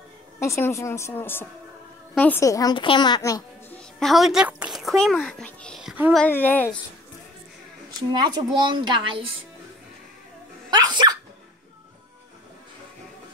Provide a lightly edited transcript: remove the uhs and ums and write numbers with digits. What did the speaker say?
Let me see, let me see, let me see. Let me see. Hold the camera at me. Hold the camera at me. I don't know what it is. It's magic wand, guys.